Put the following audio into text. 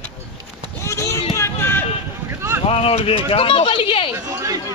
Gaan, Olivier, gaan. Kom op, Olivier.